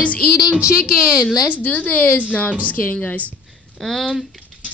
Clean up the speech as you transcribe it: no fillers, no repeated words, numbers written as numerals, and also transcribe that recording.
Is eating chicken. Let's do this. No, I'm just kidding, guys.